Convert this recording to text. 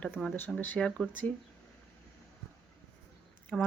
তোমাদের সঙ্গে শেয়ার করছি। আমার।